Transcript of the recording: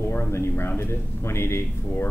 And then you rounded it, 0.884.